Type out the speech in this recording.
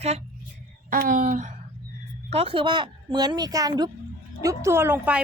คะ ก็คือว่าเหมือนมีการยุบตัวลงไป